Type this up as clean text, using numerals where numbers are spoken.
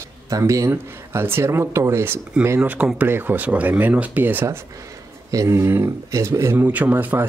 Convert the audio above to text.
También, al ser motores menos complejos o de menos piezas, es mucho más fácil.